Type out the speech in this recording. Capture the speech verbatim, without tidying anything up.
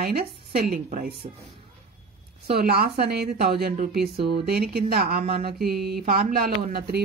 Minus selling price. So loss అనేది thousand rupees. దేని కింద? మనకి ఈ ఫార్ములాలో ఉన్న త్రీ.